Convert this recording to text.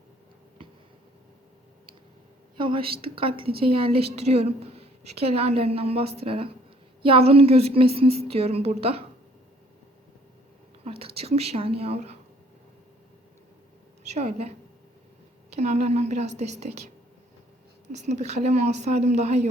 Yavaş dikkatlice yerleştiriyorum. Şu kenarlarından bastırarak. Yavrunun gözükmesini istiyorum burada. Artık çıkmış yani yavru. Şöyle. Kenarlarından biraz destek. Aslında bir kalem alsaydım daha iyi.